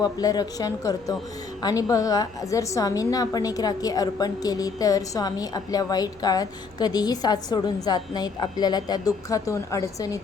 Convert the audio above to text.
आपलं रक्षण करतो. आणि बघा, जर स्वामींना आपण एक राखी अर्पण केली तर स्वामी आपल्या वाईट काळात कधीही साथ सोडून जात नाहीत. आपल्याला त्या दुःखातून, अडचणीतून.